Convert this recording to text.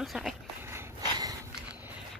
I'm sorry.